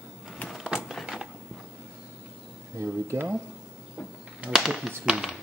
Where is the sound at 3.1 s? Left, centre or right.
Right.